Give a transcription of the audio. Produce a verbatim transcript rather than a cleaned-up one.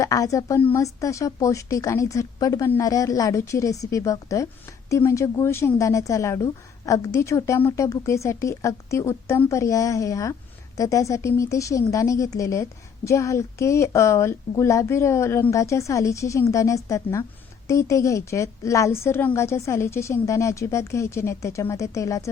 आज आपण मस्त अशा पौष्टिक आणि झटपट बनणाऱ्या लाडूची रेसिपी बघतोय, ती म्हणजे गूळ शेंगदाण्याचा लाडू. अगदी छोट्या मोठ्या भुकेसाठी अगदी उत्तम पर्याय आहे हा. तर त्यासाठी मी ते शेंगदाणे घेतलेले आहेत, जे हलके गुलाबी रंगाच्या सालीचे शेंगदाणे असतात ना, ते इथे घ्यायचे आहेत. लालसर रंगाच्या सालीचे शेंगदाणे अजिबात घ्यायचे नाहीत, त्याच्यामध्ये तेलाचं.